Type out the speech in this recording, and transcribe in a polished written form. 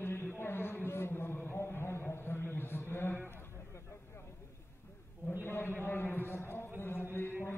De grande, grande, grande famille de sauteurs. On ira le 130 présenté par